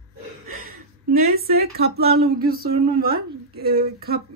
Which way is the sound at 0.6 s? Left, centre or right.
Right.